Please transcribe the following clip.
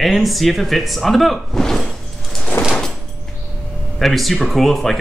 And see if it fits on the boat. That'd be super cool if like